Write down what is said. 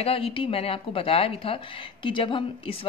ET मैंने आपको बताया भी था कि जब हम इस